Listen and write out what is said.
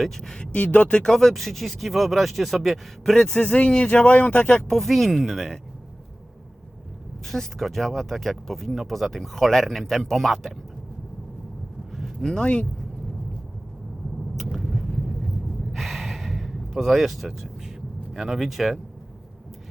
I dotykowe przyciski, wyobraźcie sobie, precyzyjnie działają tak, jak powinny. Wszystko działa tak, jak powinno, poza tym cholernym tempomatem. No i poza jeszcze czymś. Mianowicie